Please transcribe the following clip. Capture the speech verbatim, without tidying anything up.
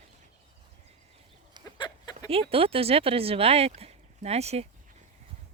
І тут вже проживають наші.